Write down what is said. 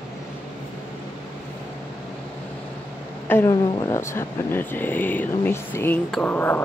I don't know what else happened today. Let me think.